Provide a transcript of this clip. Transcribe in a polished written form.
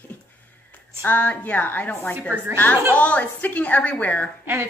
Yeah, I don't like this at all. It's sticking everywhere. And